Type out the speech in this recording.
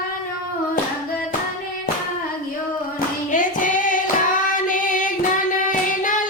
રંગ તને લાગ્યો નહીં. એ ચેલાને જ્ઞાન એના.